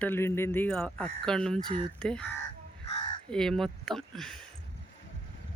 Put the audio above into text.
పిండింది. అక్కడ నుంచి చూస్తే ఏ మొత్తం.